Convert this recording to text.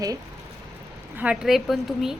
हा ट्रे पण तुम्ही.